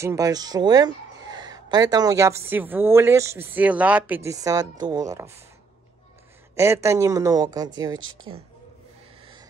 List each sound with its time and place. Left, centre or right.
0.0 s speech: centre
6.5 s speech: centre
8.0 s speech: right